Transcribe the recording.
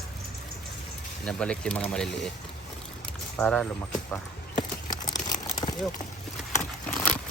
Pinabalik yung mga maliliit para lumaki pa.